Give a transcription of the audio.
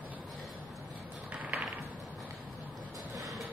(no speech)